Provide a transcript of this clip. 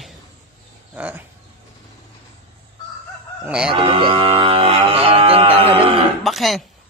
Đó. Con mẹ cô chú anh chị, mẹ chân cẳng là đứng bắt ha.